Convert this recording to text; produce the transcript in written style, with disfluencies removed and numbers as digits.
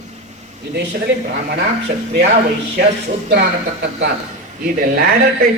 ಈ ದೇಶದಲ್ಲಿ ಬ್ರಾಹ್ಮಣ, ಕ್ಷತ್ರಿಯ, ವೈಶ್ಯ, ಶೂದ್ರ ಅನ್ನತಕ್ಕಂಥ ಈ ಲ್ಯಾಡರ್ ಟೈಪ್.